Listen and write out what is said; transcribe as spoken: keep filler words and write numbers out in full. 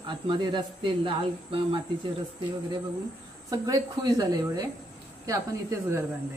आतमध्ये रस्ते, लाल मातीचे रस्ते वगैरे बघून सगळे खुश झाले एवढे की आपण इथेच घर बांधायचं.